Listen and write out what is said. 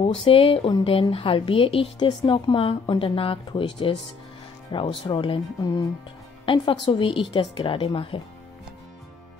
Große und dann halbiere ich das nochmal und danach tue ich das rausrollen und einfach so, wie ich das gerade mache.